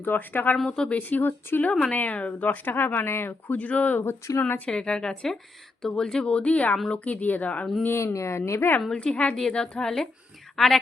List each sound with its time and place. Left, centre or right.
0.0 s speech: left
4.6 s speech: centre
7.9 s a woman's voice: left
9.1 s speech: centre